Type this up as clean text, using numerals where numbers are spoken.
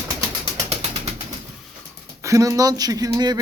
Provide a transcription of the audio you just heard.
Kınından çekilmeye.